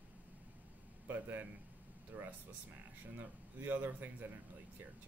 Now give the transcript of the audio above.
But then the rest was Smash. And the other things I didn't really care too